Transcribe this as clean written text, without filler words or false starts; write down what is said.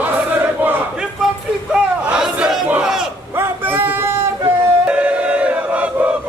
Kimpa Vita! Mabele!